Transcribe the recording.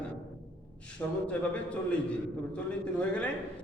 সর্বোচ্চ এভাবে 40 দিন। তবে 40 দিন হয়ে গেলে।